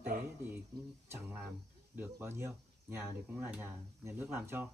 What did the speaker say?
Tế thì cũng chẳng làm được bao nhiêu, nhà thì cũng là nhà nhà nước làm cho.